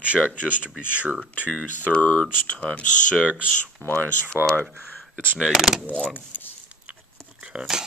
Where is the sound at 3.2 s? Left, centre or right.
Right.